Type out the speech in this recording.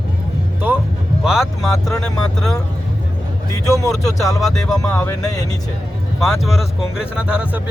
તો વાત માત્ર ને માત્ર ત્રીજો મોરચો ચાલવા દેવામાં આવે નહીં એની છે. 5 વર્ષ કોંગ્રેસના ધારાસભ્ય.